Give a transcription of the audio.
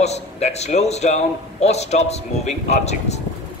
That slows down or stops moving objects.